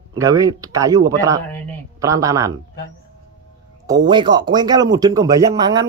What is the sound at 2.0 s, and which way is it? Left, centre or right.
Speech, centre.